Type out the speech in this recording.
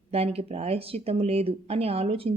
దానికి ప్రాయశ్చిత్తము లేదు అని.